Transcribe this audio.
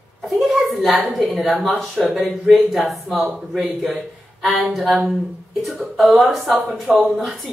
I think it has lavender in it, I'm not sure, but it really does smell really good. And it took a lot of self-control not to